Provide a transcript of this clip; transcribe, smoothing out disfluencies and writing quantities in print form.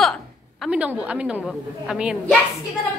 Amin dong, Bu. Amin dong, Bu. Amin. Yes, kita dapat.